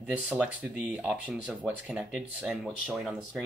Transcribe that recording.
This selects through the options of what's connected and what's showing on the screen.